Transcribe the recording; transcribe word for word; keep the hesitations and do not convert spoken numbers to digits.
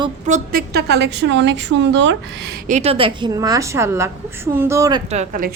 প্রত্যেকটা কালেকশন অনেক সুন্দর। এটা দেখেন, মাশাআল্লাহ, খুব সুন্দর একটা কালেকশন।